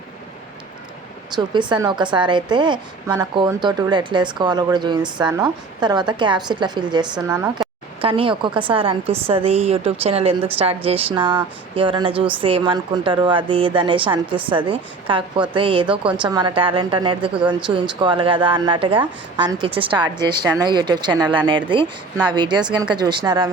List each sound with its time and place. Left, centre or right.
1.4 s a woman's voice: centre